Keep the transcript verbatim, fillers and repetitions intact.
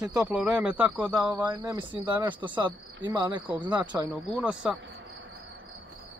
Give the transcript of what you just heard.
Toplo vreme, tako da ovaj, ne mislim da nešto sad ima nekog značajnog unosa.